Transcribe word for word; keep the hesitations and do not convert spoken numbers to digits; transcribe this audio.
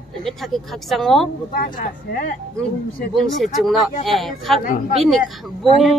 Bethake khaksango bungse chungno eh khak bini bung.